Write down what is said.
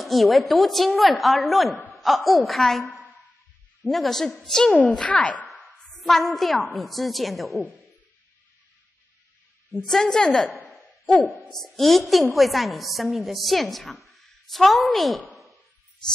以为读经论而悟开，那个是静态翻掉你知见的悟。你真正的悟一定会在你生命的现场，从你。